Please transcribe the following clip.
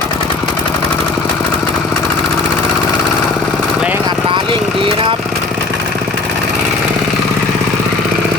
แรงอัตราเร่งดีนะครับ